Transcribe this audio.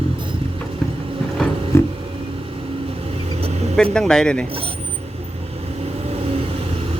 มันเป็นจังไดเดี๋ยวนี้